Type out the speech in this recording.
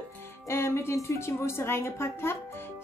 Mit den Tütchen, wo ich sie reingepackt habe.